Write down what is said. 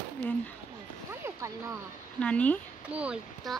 Ayan. 行ったのかな。 Nani? もう行った。